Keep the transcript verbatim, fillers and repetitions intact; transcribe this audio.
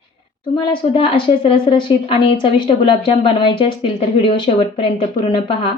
तुम्हाला सुद्धा असेच रसरशीत आणि चविष्ट गुलाबजाम बनवायचे असतील तर व्हिडिओ शेवटपर्यंत पूर्ण पहा.